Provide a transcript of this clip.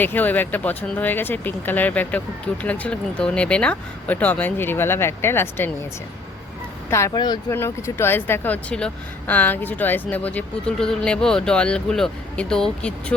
দেখে ওই ব্যাগটা পছন্দ হয়ে গেছে। পিঙ্ক কালারের ব্যাগটা খুব কিউট লাগছিলো, কিন্তু ও নেবে না, ওই টম অ্যান্ড জেরিওয়ালা ব্যাগটাই লাস্টে নিয়েছে। তারপরে ওর জন্য কিছু টয়েস দেখা হচ্ছিলো, কিছু টয়েস নেবো, যে পুতুল টুতুল নেবো, ডলগুলো, কিন্তু ও কিচ্ছু।